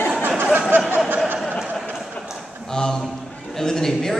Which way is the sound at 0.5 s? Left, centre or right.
Right.